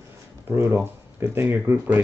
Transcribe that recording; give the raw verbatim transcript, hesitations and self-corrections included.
Brutal. Good thing your group break.